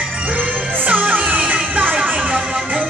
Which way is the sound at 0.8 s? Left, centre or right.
Right.